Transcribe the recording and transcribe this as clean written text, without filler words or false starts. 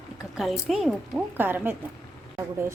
ఇక కలిపి ఉప్పు కారం వేద్దాం. కూడా.